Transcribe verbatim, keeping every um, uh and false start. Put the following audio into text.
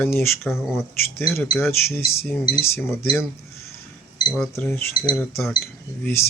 Ніжка. От, чотири, п'ять, шість, сім, вісім, один, два, три, чотири, так, вісім.